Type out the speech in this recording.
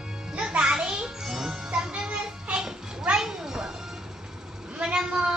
Look, Daddy. Something is hey rainbow.